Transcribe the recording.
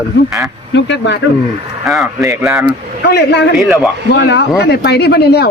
ฮะ ยกจักบาทดู อ้าว เลขล่าง เอาเลขล่าง ปิดแล้วบ่ บ่แล้ว ท่านได้ไปที่เพิ่นได้แล้ว